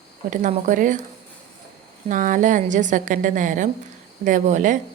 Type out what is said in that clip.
നമുക്കൊരു 4-5 സെക്കൻഡ് നേരം ഇതേപോലെ.